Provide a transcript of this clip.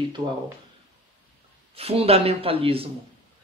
Espiritual. Fundamentalismo.